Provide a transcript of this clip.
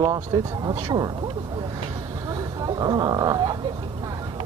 Lost it? Not sure. Ah.